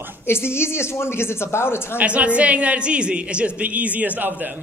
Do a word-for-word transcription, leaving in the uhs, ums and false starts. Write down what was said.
It's the easiest one because it's about a time period. That's not saying that it's easy. It's just the easiest of them.